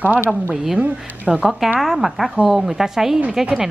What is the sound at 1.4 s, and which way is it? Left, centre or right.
A woman's voice, centre.